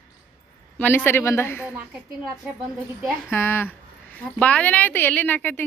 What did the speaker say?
ಮನೆ ಸರಿ ಬಂದ. 4-5 ತಿಂಗಳ ಹತ್ರ ಬಂದು ಹೋಗಿದ್ದೆ. ಹಾಂ, ಭಾಳ ದಿನ ಆಯ್ತು. ಎಲ್ಲಿ 4-5 ತಿಂಗಳು.